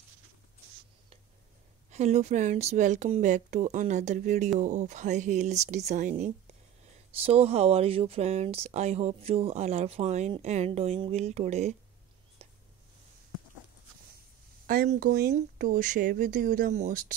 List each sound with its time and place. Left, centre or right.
1.9 s speech: right
12.4 s whispering: right
14.7 s speech: right